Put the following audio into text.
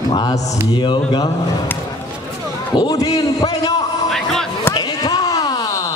Mas Yoga, Udin Penyok, Eka.